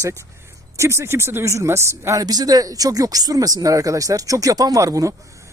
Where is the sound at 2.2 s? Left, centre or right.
Right.